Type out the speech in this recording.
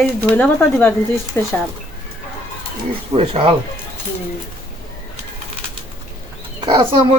এই ধনিয়া পাতা দিবা কিন্তু স্পেশাল। স্পেশাল কাঁচা।